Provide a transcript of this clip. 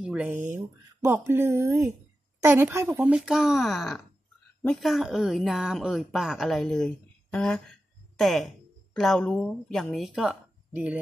อยู่แล้ว บอกไปเลย แต่ในไพ่บอกว่าไม่กล้า ไม่กล้าเอ่ยนามเอ่ยปากอะไรเลยนะคะแต่เรารู้อย่างนี้ก็ดีแล้ว